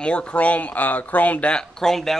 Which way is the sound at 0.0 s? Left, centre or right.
Left.